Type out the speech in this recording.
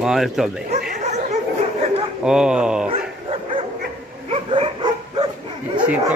Molto bene. Oh, si.